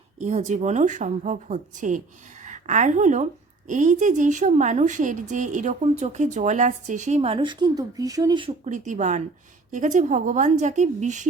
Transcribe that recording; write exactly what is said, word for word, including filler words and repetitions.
ইহজীবনেও সম্ভব হচ্ছে। আর হলো এই যে যেসব মানুষের যে এরকম চোখে জল আসছে, সেই মানুষ কিন্তু ভীষণই সুকৃতিবান, ঠিক আছে? ভগবান যাকে বিশেষ।